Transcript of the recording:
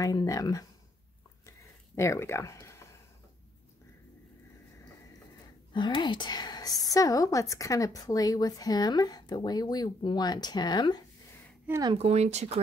Them. There we go. All right, so let's kind of play with him the way we want him. And I'm going to